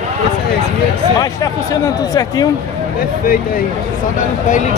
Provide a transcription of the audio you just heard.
Esse é esse, 1800. Mas tá funcionando tudo certinho? Perfeito aí. Só dá no pé e liga.